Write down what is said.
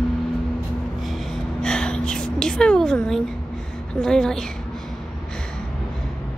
Do you find wolves annoying? Sometimes, like.